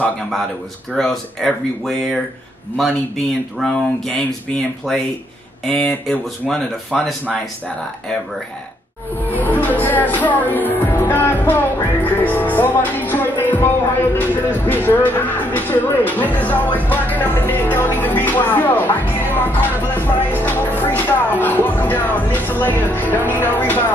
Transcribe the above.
Talking about it was girls everywhere, money being thrown, games being played, and it was one of the funnest nights that I ever had. All my Detroit niggas, my Ohio niggas in this bitch, you heard me? Keep this shit lit. Niggas always barking up the neck, don't even be wild. Yo. I get in my car to bless my Insta with a freestyle. Walk 'em down, it's a layup, don't need no rebound.